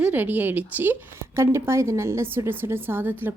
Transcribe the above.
Ready ஆயிடுச்சு. கண்டிப்பாக இது நல்ல சுட சுட சாதத்தில்.